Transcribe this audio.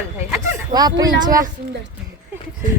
થાય, સાચું ને? વાહ પ્રિન્સ, વાહ. સુંદર.